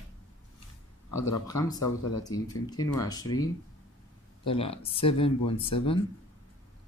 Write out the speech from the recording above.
أضرب 35 في 220، طلع 7.7.